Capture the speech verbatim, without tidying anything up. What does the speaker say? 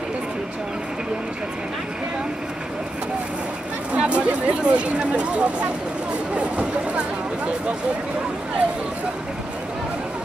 Das geht schon. Die Leonie stellt sich rüber. Ja, aber hier ist nicht so schlimm, wenn man nicht drauf.